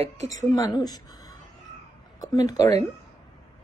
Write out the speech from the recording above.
কিছু মানুষ কমেন্ট করেন।